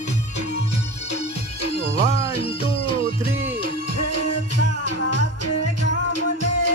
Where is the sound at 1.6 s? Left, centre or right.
Left.